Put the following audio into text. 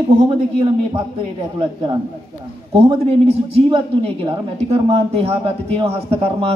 කොහොමද කියලා මේ පත්තරේට ඇතුළත් කරන්න. කොහොමද මේ මිනිස්සු ජීවත් වුනේ කියලා. අර මැටි කර්මාන්තේ එහා පැත්තේ තියෙන හස්ත කර්මාන්ත.